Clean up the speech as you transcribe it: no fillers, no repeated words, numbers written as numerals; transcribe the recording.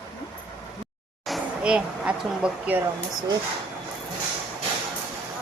એ આ ચુંબકીય રમું છું.